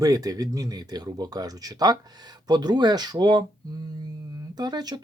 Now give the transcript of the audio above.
Відмінити, грубо кажучи, так? По-друге, що, до речі,